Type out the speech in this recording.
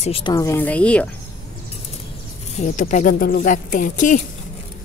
Vocês estão vendo aí, ó. Eu tô pegando o lugar que tem aqui.